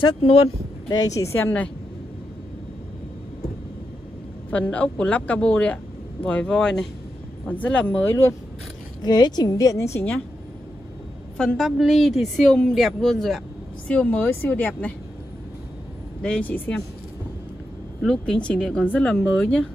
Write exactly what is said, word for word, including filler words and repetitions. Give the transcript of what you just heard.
Chất luôn. Đây anh chị xem này. Phần ốc của lắp cabo đây ạ. Vòi voi này. Còn rất là mới luôn. Ghế chỉnh điện nha chị nhá. Phần tắp ly thì siêu đẹp luôn rồi ạ. Siêu mới, siêu đẹp này. Đây anh chị xem. Lúp kính chỉnh điện còn rất là mới nhá.